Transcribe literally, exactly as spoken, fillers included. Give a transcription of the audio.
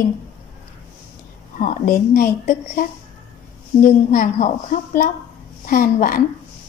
Họ đến ngay tức khắc. Nhưng hoàng hậu khóc lóc, than vãn.